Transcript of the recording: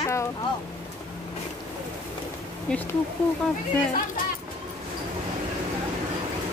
Wis tuku kabeh.